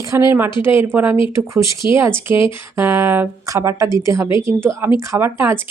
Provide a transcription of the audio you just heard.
এখানের মাটিটা এরপর আমি একটু খুশকিয়ে আজকে খাবারটা দিতে হবে, কিন্তু আমি খাবারটা আজকে।